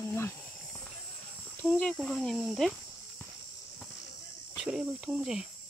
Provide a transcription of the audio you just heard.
통제 구간이 있는데? 출입을 통제.